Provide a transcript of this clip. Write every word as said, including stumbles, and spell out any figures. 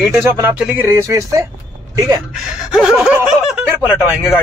ईंटें से अपना आप चलेगी रेस वेस से, ठीक है। फिर पलटवाएंगे गाड़ी।